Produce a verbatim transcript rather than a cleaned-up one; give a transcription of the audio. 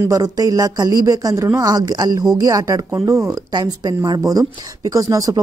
ಬರುತ್ತೆ, ಇಲ್ಲ ಕಲಿಬೇಕಂದ್ರೂ ಆಗ ಅಲ್ಲಿ ಹೋಗಿ ಆಟ ಆಡ್ಕೊಂಡು ಟೈಮ್ ಸ್ಪೆಂಡ್ ಮಾಡ್ಬೋದು. Because ನಾವು ಸ್ವಲ್ಪ.